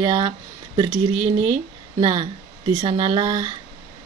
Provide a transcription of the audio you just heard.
Berdiri ini. Nah, di sanalah.